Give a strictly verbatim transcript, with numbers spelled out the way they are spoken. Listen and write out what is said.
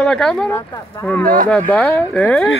La cámara? Not that bad. Not that bad, ¿eh?